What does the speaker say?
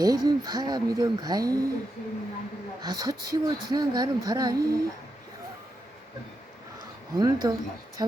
내린 바람이던가이, 아, 소치고 지나가는 바람이 오늘도.